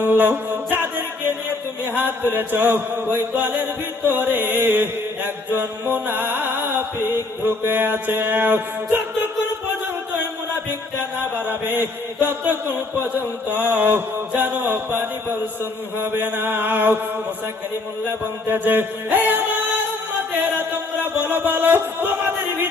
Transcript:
যাদেরকে নিয়ে তুমি হাত তুলেছ ওই দলের ভিতরে একজন মুনাফিক ঢুকে আছে। যতক্ষণ পর্যন্ত ওই মুনাফিকটা না বাড়াবে ততক্ষণ পর্যন্ত যেন পানি বর্ষণ হবে না। মুসা কালিমুল্লাহ বলতেছে, এই আমার উম্মতেরা, তোমরা বলো বলো, তোমাদের।